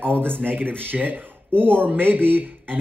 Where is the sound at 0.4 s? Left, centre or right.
Right.